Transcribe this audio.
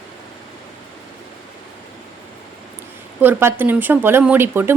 ஒரு 10 நிமிஷம் போல் மூடி போட்டு.